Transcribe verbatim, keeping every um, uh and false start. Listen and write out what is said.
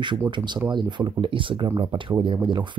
Moto Msanoaji, ni follow kule Instagram na patikana kwa jina moja la.